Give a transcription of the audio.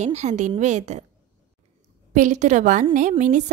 හැඳින්වේද? පිළිතුර වන්නේ මිනිසා.